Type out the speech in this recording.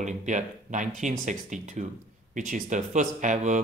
Olympiad 1962, which is the first ever